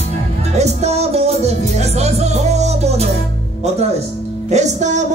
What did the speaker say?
Estamos de fiesta. Eso, eso. ¿Cómo no? Otra vez. Estamos.